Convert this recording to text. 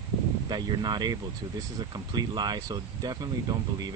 that you're not able to. This is a complete lie, so definitely don't believe